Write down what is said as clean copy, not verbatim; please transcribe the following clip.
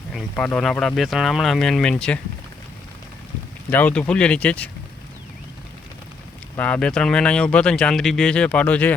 પાડોના આપણા બે ત્રણ હમણાં મેન મેન છે. જાવું તું ફૂલીએ નીચે જ. આ બે ત્રણ મેન અહીંયા ઊભા હતા ને, ચાંદરી બે છે, પાડો છે.